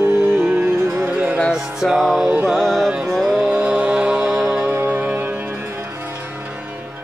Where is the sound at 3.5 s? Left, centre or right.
Right.